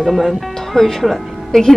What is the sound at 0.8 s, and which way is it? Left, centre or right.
Speech, left.